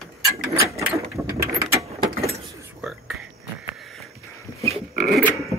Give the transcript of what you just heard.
This is work.